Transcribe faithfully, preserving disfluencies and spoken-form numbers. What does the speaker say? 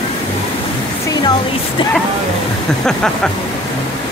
Seen all these steps.